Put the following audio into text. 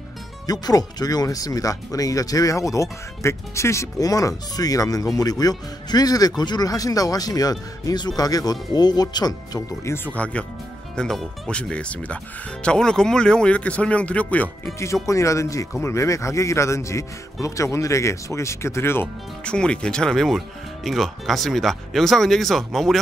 6% 적용을 했습니다. 은행 이자 제외하고도 175만원 수익이 남는 건물이고요. 주인세대 거주를 하신다고 하시면 인수가격은 5억 5천 정도 인수가격 된다고 보시면 되겠습니다. 자, 오늘 건물 내용을 이렇게 설명드렸고요. 입지 조건이라든지 건물 매매 가격이라든지 구독자분들에게 소개시켜드려도 충분히 괜찮은 매물인 것 같습니다. 영상은 여기서 마무리.